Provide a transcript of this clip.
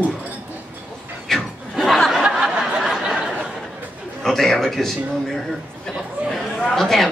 Don't they have a casino near here? Don't they have